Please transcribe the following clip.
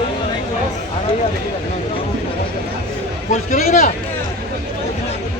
পরিষ্কার না?